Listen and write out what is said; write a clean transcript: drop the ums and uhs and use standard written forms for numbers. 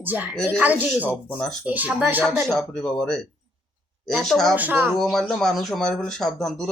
যা, এই খালে ঠিক আছে। সর্বনাশ করছে, বিরাট সাবধান, সাবধানে। সাপ রে বাবা রে। এই এত বড় সাপ। সাপ গরুও মারলে মানুষও মারে ফেলে, সাবধান দূর।